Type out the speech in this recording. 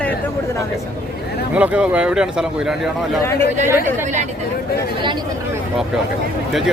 ഏറ്റവും കൂടുതൽ ആവേശം. നിങ്ങളൊക്കെ എവിടെയാണ് സ്ഥലം? കൊയിലാണ്ടിയാണോ അല്ല? ഓക്കെ ഓക്കെ ചേച്ചി.